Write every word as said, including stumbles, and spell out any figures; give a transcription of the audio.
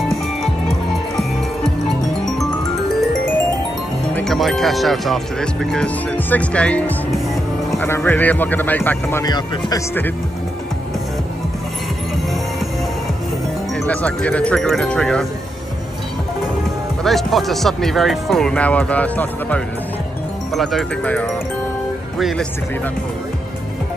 I think I might cash out after this because it's six games and I really am not going to make back the money I've invested. Unless I can get a trigger in a trigger. But those pots are suddenly very full now I've uh, started the bonus. But I don't think they are realistically that full.